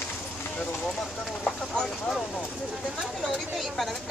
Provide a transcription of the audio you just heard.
Pero voy a marcar ahorita para llamar o no. Usted márquelo ahorita y para ver.